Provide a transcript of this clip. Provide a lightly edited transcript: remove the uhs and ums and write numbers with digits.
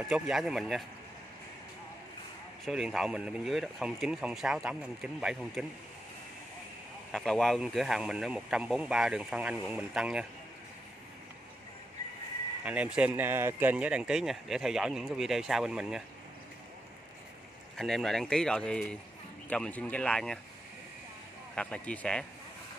Chốt giá cho mình nha. Số điện thoại mình ở bên dưới đó, 0906 859 709, hoặc là qua bên cửa hàng mình ở 143 đường Phan Anh, quận Bình Tân nha. Anh em xem kênh nhớ đăng ký nha, để theo dõi những cái video sau bên mình nha. Anh em nào đăng ký rồi thì cho mình xin cái like nha, hoặc là chia sẻ.